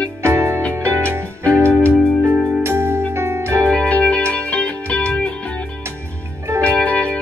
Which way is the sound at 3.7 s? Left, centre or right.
Centre.